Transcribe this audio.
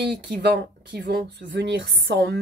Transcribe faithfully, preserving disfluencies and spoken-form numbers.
Qui vont, qui vont venir s'en.